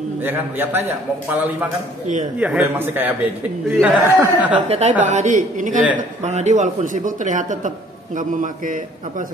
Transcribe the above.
Ya kan, lihat aja mau kepala lima kan? Iya. Udah masih kayak ABG. Oke, tapi Bang Adi, ini kan Bang Adi walaupun sibuk terlihat tetap nggak memakai apa.